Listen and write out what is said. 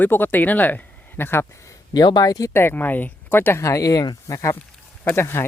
ปกตินั่นแหละนะครับ เดี๋ยวใบที่แตกใหม่ก็จะหายเองนะครับ ก็จะหาย